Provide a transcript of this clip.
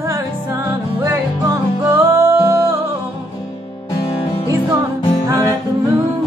Hurry, son, and where you gonna go? He's gonna howl at the moon.